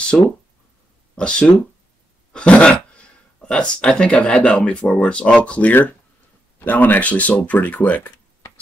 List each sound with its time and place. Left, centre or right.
0.1 s speech: centre